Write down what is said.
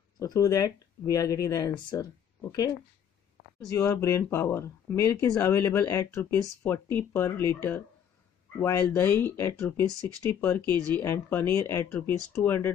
So through that we are getting the answer. Okay. Use your brain power. Milk is available at rupees 40 per liter, while dahi at rupees 60 per kg and paneer at rupees 200.